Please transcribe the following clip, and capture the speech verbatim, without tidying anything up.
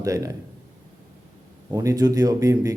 দেয় নাই। উনি যদিও বিএনপি।